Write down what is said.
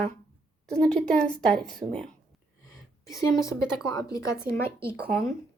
To znaczy ten stary w sumie. Wpisujemy sobie taką aplikację MyIcon.